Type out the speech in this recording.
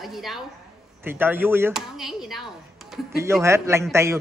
Gì đâu. Thì cho vui chứ. Nó ngán gì đâu. Thì vô hết lanh tay.